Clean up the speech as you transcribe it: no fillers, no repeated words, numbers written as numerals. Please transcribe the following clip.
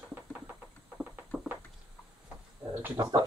Czy tam.